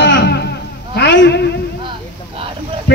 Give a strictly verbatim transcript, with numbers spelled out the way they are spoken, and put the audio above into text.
हाल।